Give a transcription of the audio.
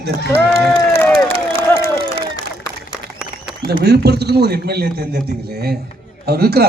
இந்த விழுப்புரத்துக்குன்னு ஒரு எம்எல்ஏ தேர்ந்தெடுத்தீங்களே, அவர் இருக்கிறார்.